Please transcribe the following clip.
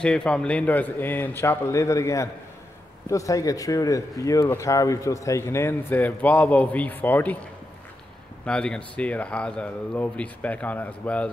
Here from Linders in Chapelizod again. Just take it through this beautiful car we've just taken in, the Volvo V40. Now as you can see, it has a lovely spec on it as well.